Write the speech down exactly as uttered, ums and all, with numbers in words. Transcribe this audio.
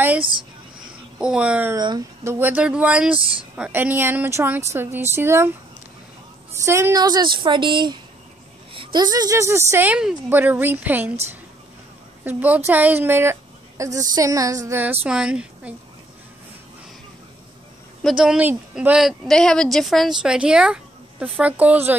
Eyes, or the withered ones, or any animatronics, like, do you see them? Same nose as Freddy. This is just the same, but a repaint. His bow tie is made is the same as this one, like, but the only but they have a difference right here. The freckles are.